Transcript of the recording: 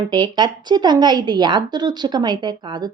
అంటే ఖచ్చితంగా ఇది యాదృచ్ఛికమైతే కాదు.